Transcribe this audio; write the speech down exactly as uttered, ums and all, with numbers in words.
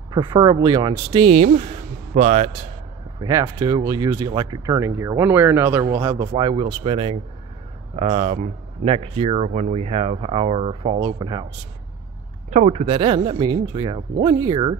Preferably on steam, but if we have to, we'll use the electric turning gear. One way or another, we'll have the flywheel spinning um, next year when we have our fall open house. So to that end, that means we have one year.